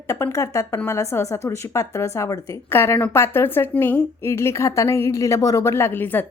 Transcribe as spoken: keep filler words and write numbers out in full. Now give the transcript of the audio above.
पण करतात, पण मला सहसा थोडीशी पातळच आवडते, कारण पातळ चटणी इडली खाताना इडलीला बरोबर लागली जाते.